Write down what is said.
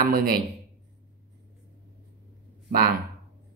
50.000 bằng.